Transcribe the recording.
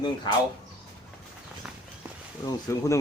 หนึ่งขาว ผู้หนึ่งสูงผู้หนึ่ง